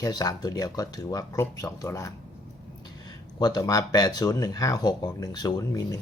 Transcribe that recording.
ค่ 3 ตัวเดียวก็ถือว่าครบ 2 ตัวล่าง งวดต่อมา 80156 ออก 10 มี